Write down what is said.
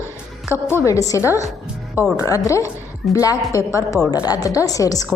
ಕಪ್ಪು ಮೆಣಸಿನ ಪೌಡ್ರ್, ಅಂದರೆ black pepper powder, ಅದನ್ನು ಸೇರಿಸ್ಕೊಂಡು.